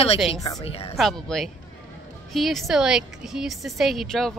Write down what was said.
Like he probably has. Probably. He used to say he drove